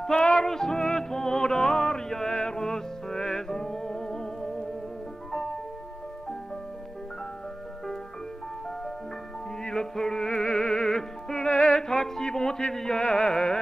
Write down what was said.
Par ce temps d'arrière-saison. Il pleut, les taxis vont et viennent.